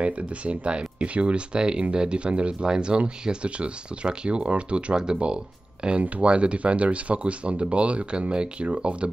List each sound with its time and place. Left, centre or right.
0.0 s speech: right